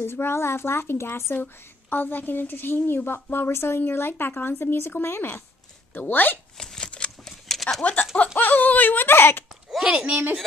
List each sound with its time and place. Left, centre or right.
0.0 s speech: left
1.3 s a woman's voice: left
6.6 s a sound: centre
7.8 s speech: left
8.4 s a sound: left
9.8 s a woman's voice: centre